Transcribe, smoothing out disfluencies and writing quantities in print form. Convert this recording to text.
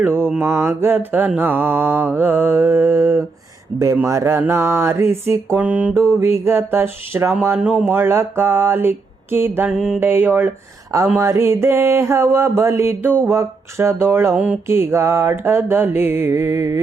ಮಾಗಧನ. ಬೆಮರನಾರಿಸಿಕೊಂಡು ವಿಗತ ಶ್ರಮನು ಮೊಳಕಾಲಿಕ್ಕಿ ದಂಡೆಯೊಳ್ ಅಮರಿ ದೇಹವ ಬಲಿದು ವಕ್ಷದೊಳೌಂಕಿಗಾಢದಲ್ಲಿ.